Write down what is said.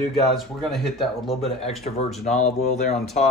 Guys, we're gonna hit that with a little bit of extra virgin olive oil there on top.